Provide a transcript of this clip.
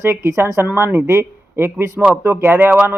છે. કિસાન સન્માન નિધિ 21મો હપ્તો ક્યારે આવવાનો?